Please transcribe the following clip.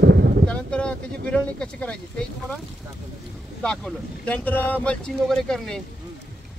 त्यानंतर त्याची विरळणी कशी करायची तेही तुम्हाला दाखवलं. त्यानंतर मल्चिंग वगैरे करणे.